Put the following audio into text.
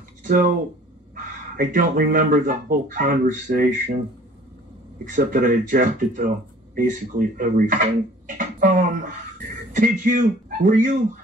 So I don't remember the whole conversation, except that I objected to basically everything. Were you